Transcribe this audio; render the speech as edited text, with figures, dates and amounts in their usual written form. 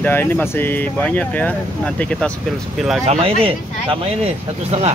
Ya, ini masih banyak ya. Nanti kita sepil-sepil lagi. Sama ini 1,5.